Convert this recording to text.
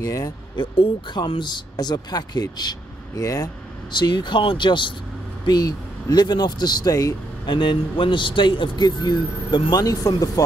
Yeah, it all comes as a package. Yeah, so you can't just be living off the state and then when the state have give you the money from the